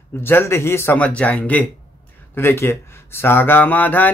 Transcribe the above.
जल्द ही समझ जाएंगे। तो देखिए, सागा माधा।